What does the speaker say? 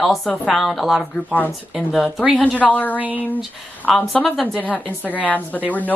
Also found a lot of Groupons in the $300 range. Some of them did have Instagrams, but they were no.